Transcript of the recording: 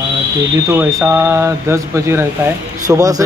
Daily तो वैसा 10 बजे रहता है। सुबह से।